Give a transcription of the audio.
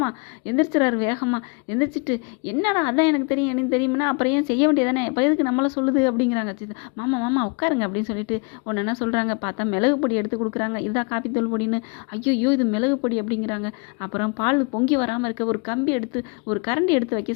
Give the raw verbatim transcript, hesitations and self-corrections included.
எந்திரிச்சிடறாரு வேகமாக. எந்திரிச்சிட்டு என்னடா அதான் எனக்கு தெரியும் எனக்கு தெரியும்னா அப்புறம் ஏன் செய்ய வேண்டியதானே, அப்புறம் எதுக்கு நம்மளை சொல்லுது அப்படிங்கிறாங்க. மாமா மாமா உட்காருங்க அப்படின்னு சொல்லிட்டு ஒன்று என்ன சொல்கிறாங்க. பார்த்தா மிளகு பொடி எடுத்து கொடுக்குறாங்க. இதுதான் காப்பித்தூள் பொடின்னு. ஐயோ இது மிளகு பொடி அப்படிங்கிறாங்க. அப்புறம் பால் பொங்கி வராமல் இருக்க ஒரு கம்பி எடுத்து ஒரு கரண்டி எடுத்து வைக்க.